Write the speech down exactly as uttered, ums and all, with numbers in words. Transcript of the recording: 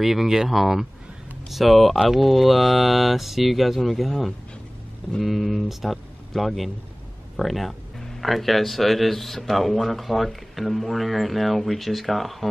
We even get home. So I will uh, see you guys when we get home. And stop vlogging for right now. Alright guys, so it is about one o'clock in the morning right now. We just got home.